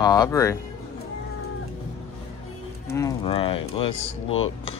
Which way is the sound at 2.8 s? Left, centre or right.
Centre.